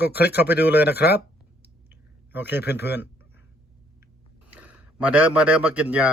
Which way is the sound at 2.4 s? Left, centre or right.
Left.